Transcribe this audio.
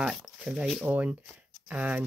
To write on, and